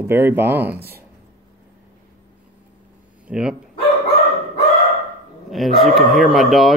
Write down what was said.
Barry Bonds. Yep. And as you can hear, my dog.